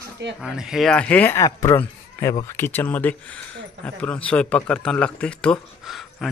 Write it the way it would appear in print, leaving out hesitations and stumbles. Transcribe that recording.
आणि हे आहे ॲप्रन. हे बघा, किचनमध्ये ॲप्रन स्वयंपाक करताना लागते तो. आणि.